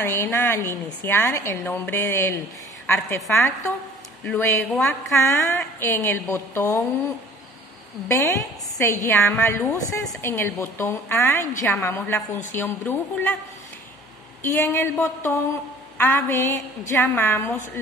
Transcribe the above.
Cadena al iniciar el nombre del artefacto. Luego acá en el botón B se llama luces, en el botón A llamamos la función brújula y en el botón AB llamamos.